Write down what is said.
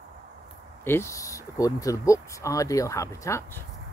Is, according to the book's ideal habitat.